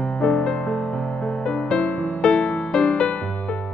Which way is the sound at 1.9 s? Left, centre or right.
Left.